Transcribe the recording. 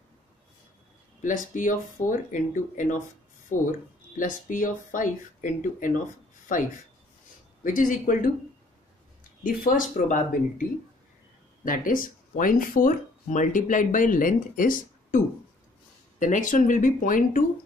plus P of 4 into n of 4 plus P of 5 into n of 5, which is equal to the first probability, that is 0.4 multiplied by length is 2. The next one will be 0.2